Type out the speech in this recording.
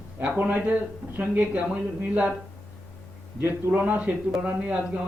অ্যাকোনাইটের সঙ্গে ক্যামোমিলার যে তুলনা, সে তুলনা নিয়ে আজকে।